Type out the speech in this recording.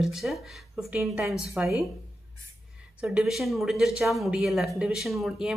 15 times 5. So division முடிஞ்சிருச்சா? முடியலை. Division ஏன்?